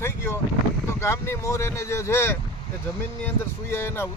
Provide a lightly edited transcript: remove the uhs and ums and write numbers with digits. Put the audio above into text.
થઈ ગયો તો ગામની મોર એને જે છે એ જમીનની અંદર સૂયા એના.